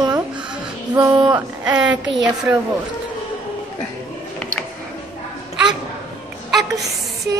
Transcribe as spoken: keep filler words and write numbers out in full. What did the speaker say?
Waar ek 'n juffrou word. Ek ek is.